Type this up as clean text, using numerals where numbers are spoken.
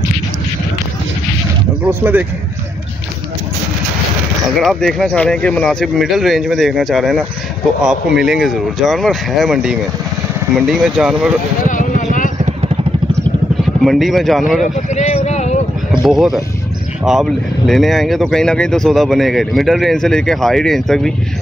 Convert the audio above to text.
अगर उसमें देखें, अगर आप देखना चाह रहे हैं कि मुनासिब मिडल रेंज में देखना चाह रहे हैं ना, तो आपको मिलेंगे ज़रूर। जानवर है मंडी में, मंडी में जानवर बहुत है। आप लेने आएंगे तो कहीं ना कहीं तो सौदा बनेगा ही। मिडल रेंज से लेके हाई रेंज तक भी।